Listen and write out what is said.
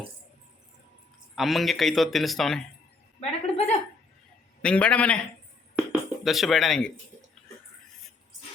ಅಮ್ಮಂಗೆ ಕೈ ತೋತ್ ತಿನ್ನಿಸ್ತಾವನೆ. ಬೇಡ ಕಡೆ ಬದ. ನಿಂಗೆ ಬೇಡ ಮನೆ ದರ್ಶು, ಬೇಡ ನಿಂಗೆ.